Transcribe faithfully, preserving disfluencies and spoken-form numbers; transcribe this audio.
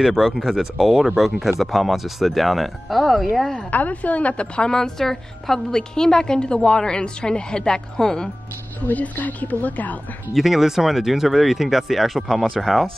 Either broken because it's old or broken because the pond monster slid down it. Oh yeah. I have a feeling that the pond monster probably came back into the water and is trying to head back home. But we just gotta keep a lookout. You think it lives somewhere in the dunes over there? You think that's the actual pond monster house?